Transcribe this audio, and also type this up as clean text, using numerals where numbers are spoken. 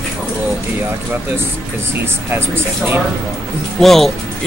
A little idiotic about this because he has percent lead. Well,